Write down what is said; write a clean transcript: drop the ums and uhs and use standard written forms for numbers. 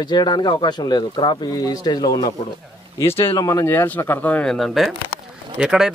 చేయడానికి అవకాశం లేదు క్రాప్ ఈ స్టేజ్లో ఉన్నప్పుడు. ఈ స్టేజ్లో మనం చేయాల్సిన కర్తవ్యం ఏంటంటే, ఎక్కడైతే